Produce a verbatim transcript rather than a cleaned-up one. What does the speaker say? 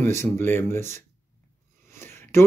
And blameless. Don't.